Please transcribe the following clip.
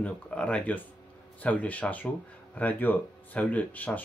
Радио сәуле шашу, радио сәуле шашу.